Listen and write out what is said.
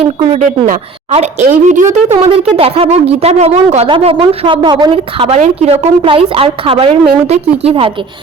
Included না। আর এই ভিডিওতেই তোমাদেরকে দেখাবো গীতা ভবন, গদা ভবন সব ভবনের খাবারের কিরকম প্রাইস আর খাবারের মেনুতে কি কি থাকে।